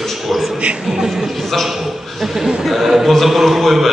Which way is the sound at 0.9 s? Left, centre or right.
Centre.